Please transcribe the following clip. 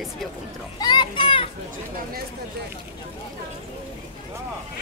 Sibiu.ro.